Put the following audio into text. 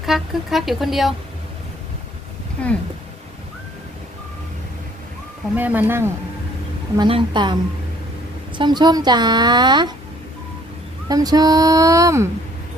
คักคึกคักอยู่คนเดียว พอแม่มานั่งตาม ชมชมจ๋า ชมชม